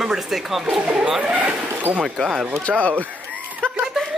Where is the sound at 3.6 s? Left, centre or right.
Left.